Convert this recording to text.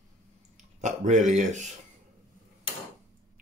That really is.